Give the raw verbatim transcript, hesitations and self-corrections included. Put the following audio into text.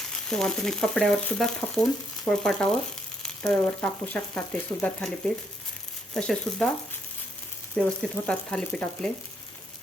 किंवा तुम्ही कपड्यावर सुद्धा थापून पोळपाटावर तव्यावर टाकू शकता ते सुद्धा थालीपीठ. तसेसुद्धा व्यवस्थित होतात थालीपीठ आपले.